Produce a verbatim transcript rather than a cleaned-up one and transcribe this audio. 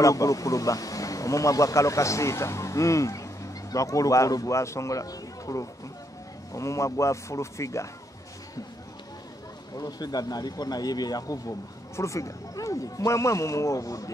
Kulukuluba, omumwa gwa Kalokasiita. Mm. Gwasongola omumwa gwa Full Figure. Full Figure naliko naye bye yakuvuma. Full Figure mwemwe mumuwa obudde.